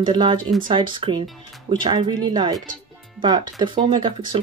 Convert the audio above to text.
The large inside screen, which I really liked, but the 4 megapixel